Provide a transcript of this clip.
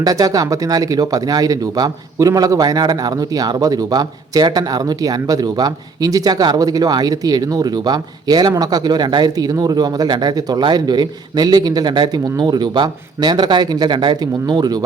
ഉണ്ടച്ചാക്ക് 54 kilo 10,000 രൂപ. കുരുമുളക് വയനാടൻ 660 രൂപ. ചേട്ടൻ 650 രൂപ. ഇഞ്ചിച്ചാക്ക് 60 കിലോ 1700 രൂപ. ഏലമുണക്ക കിലോ 2200 രൂപ മുതൽ 2900 രൂപ വരെയും. നെല്ല് കിൻഡൽ 2300 രൂപ. നേന്ത്രക്കായ കിൻഡൽ 2300 രൂപ.